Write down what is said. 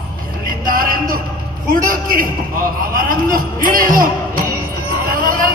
ಎಲ್ಲಿದ್ದಾರೆಂದು ಹುಡುಕಿ ಅವರನ್ನು ಹಿಡಿದು.